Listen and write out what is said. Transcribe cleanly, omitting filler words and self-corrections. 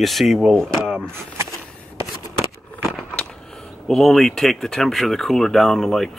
You see, will only take the temperature of the cooler down to like